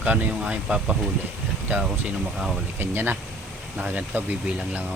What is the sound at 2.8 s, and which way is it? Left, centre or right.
Speech, right.